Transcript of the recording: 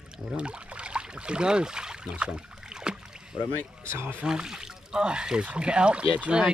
Well done. Off he goes. Nice one. Well done, mate. It's a high five. Oh, Cheers. Get out. Yeah, do you know